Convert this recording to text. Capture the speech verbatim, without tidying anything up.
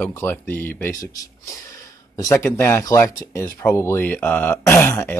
Don't collect the basics. The second thing I collect is probably uh, a